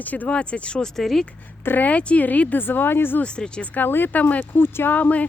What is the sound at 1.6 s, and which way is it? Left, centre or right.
Speech, left.